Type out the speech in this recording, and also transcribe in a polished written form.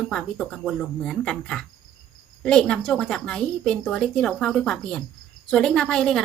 ความวิตกกังวลลงเหมือนกันค่ะ เลขนำโชคมาจากไหน เป็นตัวเลขที่เราเฝ้าด้วยความเพียรส่วนเลขหน้าไพ่เลข